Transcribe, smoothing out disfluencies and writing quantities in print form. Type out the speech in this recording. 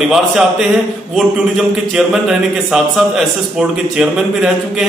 परिवार से आते हैं। वो टूरिज्म के चेयरमैन रहने के साथ साथ एसएस बोर्ड के चेयरमैन भी रह चुके हैं।